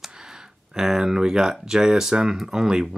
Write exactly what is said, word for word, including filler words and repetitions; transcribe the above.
And we got J S N only.